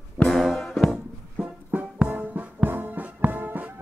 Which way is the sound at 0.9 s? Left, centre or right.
Centre.